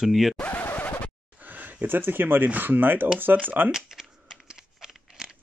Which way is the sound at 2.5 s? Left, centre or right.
Right.